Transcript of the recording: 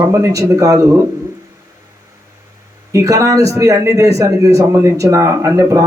సంబంధించింది కాదు. ఈ కనాను స్త్రీ అన్ని దేశానికి సంబంధించిన అన్ని.